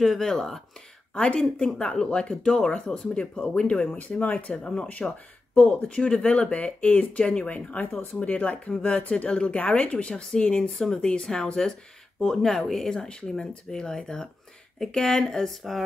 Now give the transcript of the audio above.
Villa. I didn't think that looked like a door. I thought somebody had put a window in, which they might have, I'm not sure. But the Tudor Villa bit is genuine. I thought somebody had like converted a little garage, which I've seen in some of these houses. But no, it is actually meant to be like that. Again, as far